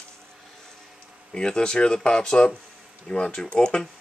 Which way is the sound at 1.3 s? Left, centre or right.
Centre.